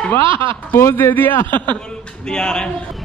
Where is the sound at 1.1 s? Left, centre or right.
Left.